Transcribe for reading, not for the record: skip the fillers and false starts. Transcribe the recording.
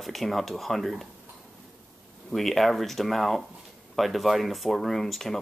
It came out to 100. We averaged them out by dividing the four rooms, came up